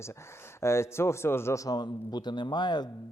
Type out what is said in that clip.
Цього всього з Джошуа бути немає.